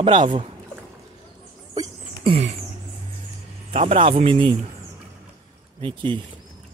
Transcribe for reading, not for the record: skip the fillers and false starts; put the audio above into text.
Bravo. Ui. Tá bravo, menino. Vem aqui.